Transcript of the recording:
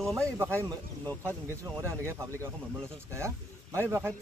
Maibakai mikka jimgenchim ong·ode andake public-rangko mol·molasan skaia. Maibakai.